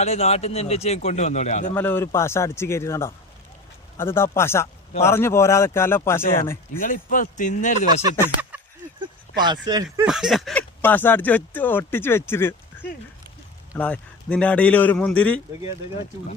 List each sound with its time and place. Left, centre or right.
0.0 s a man's voice: left
1.7 s speech: centre
6.7 s speech: left
8.5 s a sound: centre
9.0 s speech: centre
10.1 s a man's voice: centre